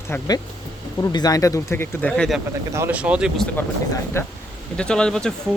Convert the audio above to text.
থাকবে। পুরো ডিজাইনটা দূর থেকে একটু দেখাই দিই আপনাদেরকে, তাহলে সহজেই বুঝতে পারবেন ডিজাইনটা। এটা চলে আসবে হচ্ছে।